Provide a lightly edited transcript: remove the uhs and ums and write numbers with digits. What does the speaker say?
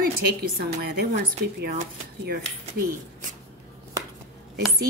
To take you somewhere. They want to sweep you off your feet. They see